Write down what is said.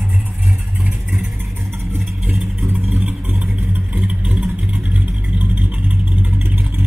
(no speech)